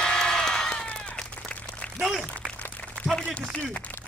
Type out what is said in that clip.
直れ歌舞伎撤収。